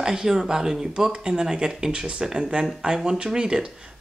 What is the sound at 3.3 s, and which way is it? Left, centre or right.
Speech, right.